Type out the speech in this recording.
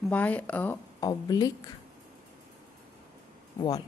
By a oblique wall.